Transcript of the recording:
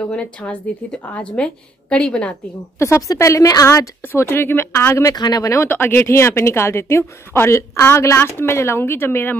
लोगों ने छाछ दी थी, तो आज मैं कढ़ी बनाती हूँ। तो सबसे पहले मैं आज सोच रही हूँ कि मैं आग में खाना बनाऊँ, तो अगेठी यहाँ पे निकाल देती हूँ और आग लास्ट में जलाऊंगी जब मेरा।